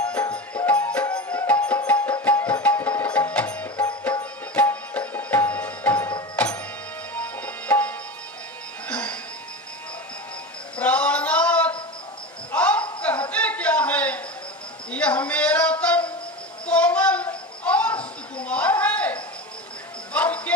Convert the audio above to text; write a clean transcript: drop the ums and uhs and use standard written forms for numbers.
प्राणनाथ, आप कहते क्या है? यह मेरा तन कोमल और सुकुमार है। वन के।